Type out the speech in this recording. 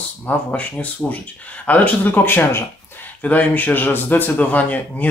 ma właśnie służyć. Ale czy tylko księża? Wydaje mi się, że zdecydowanie nie.